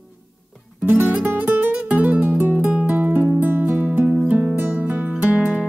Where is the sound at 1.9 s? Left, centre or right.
Right.